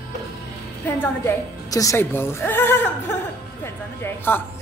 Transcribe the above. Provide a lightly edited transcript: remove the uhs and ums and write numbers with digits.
Depends on the day. Just say both. Depends on the day.